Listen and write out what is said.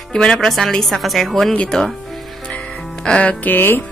Gimana perasaan Lisa ke Sehun gitu. Oke.